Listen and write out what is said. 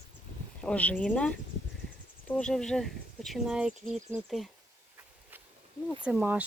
Ожина теж вже починає квітнути. Ну, це Маша.